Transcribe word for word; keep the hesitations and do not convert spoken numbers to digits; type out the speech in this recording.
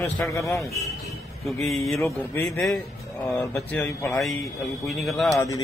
Start कर रहा हूँ क्योंकि ये लोग घर पे ही थे और बच्चे अभी पढ़ाई अभी कोई नहीं कर रहा, आधी।